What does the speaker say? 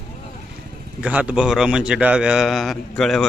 घात भोवरा म्हणजे डाव्या गळ्यावर.